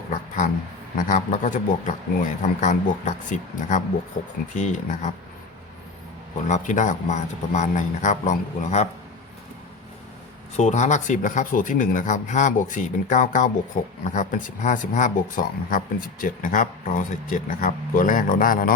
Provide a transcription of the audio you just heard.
หลักพันนะครับ แล้วก็จะบวกหลักหน่วยทำการบวกหลัก10นะครับ บวก6คงที่นะครับ ผลลัพธ์ที่ได้ออกมาจะประมาณไหนนะครับ ลองดูนะครับ สูตรหาหลัก10นะครับ สูตรที่1นะครับ5บวก4เป็น9 9บวก6นะครับเป็น15 15บวก2นะครับเป็น17นะครับ เราใส่7นะครับ ตัวแรกเราได้แล้วเนาะ